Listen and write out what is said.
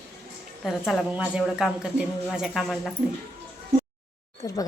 तर चला मग, माझं एवढं काम करते, मी माझ्या कामाला लागते. तर बघा.